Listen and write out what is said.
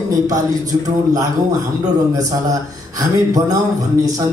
नेपाली जुटौँ, लागौँ हाम्रो रङ्गशाला हामी बनाऊ भन्ने।